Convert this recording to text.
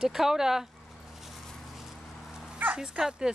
Dakota. She's got this.